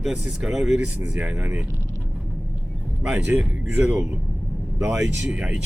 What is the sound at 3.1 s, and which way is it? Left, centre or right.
Speech, right.